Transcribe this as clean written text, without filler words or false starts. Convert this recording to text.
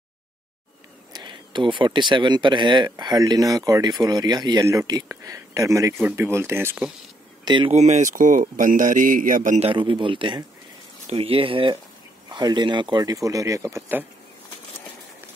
तो 47 पर है Haldina cordifolia, yellow teak, turmeric wood भी बोलते हैं इसको। तेलुगु में इसको बंदारी या बंदारू भी बोलते हैं। तो ये है हल्डिना कॉर्डिफोलिया का पत्ता।